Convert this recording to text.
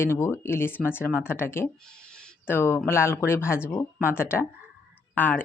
নেব ইলিশ মাছের মাথাটাকে। তো লাল করে ভাজবো মাথাটা। আর।